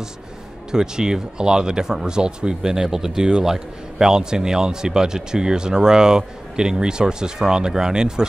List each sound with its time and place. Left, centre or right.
0.7 s speech: centre